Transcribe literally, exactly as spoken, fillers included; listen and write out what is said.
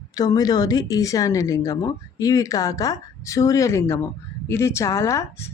తొమ్మిదవది ఈశాన్యలింగము. ఇవి కాక సూర్యలింగము. ఇది చాలా.